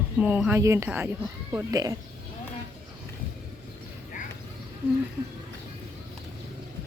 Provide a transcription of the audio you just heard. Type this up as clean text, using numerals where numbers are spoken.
หมู่เฮายืนถ่าอยู่ โคตรแดด